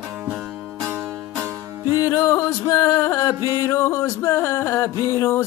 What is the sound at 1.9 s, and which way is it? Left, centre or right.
Music, left.